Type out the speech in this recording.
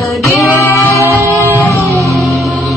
Again.